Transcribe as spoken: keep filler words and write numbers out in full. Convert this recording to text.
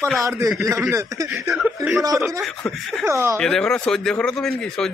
Are देखी हमने, triple R थी ना। हाँ। ये देखो रहो, सोच देखो रहो तुम इनकी सोच।